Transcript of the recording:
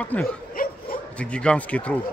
Это гигантский труд.